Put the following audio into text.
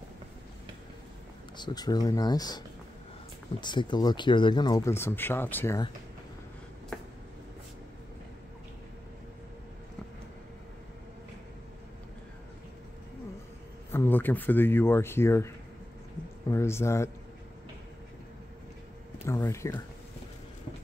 This looks really nice. Let's take a look here. They're going to open some shops here. I'm looking for the You Are Here. Where is that? Oh, right here.